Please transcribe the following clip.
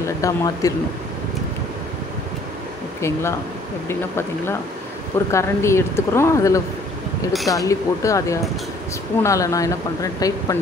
லட்டாக மாற்றிடணும். ஓகேங்களா? எப்படின்னா பார்த்தீங்களா, ஒரு கரண்டி எடுத்துக்கிறோம், அதில் எடுத்து அள்ளி போட்டு அதை ஸ்பூனால் நான் என்ன பண்ணுறேன், டைட் பண்ணி.